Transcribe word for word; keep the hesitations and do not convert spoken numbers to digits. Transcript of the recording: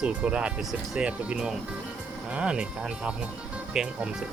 สูตรโคราชเป็นแซ่บๆครับพี่น้อง อ่าในการทำแกงอ่อม.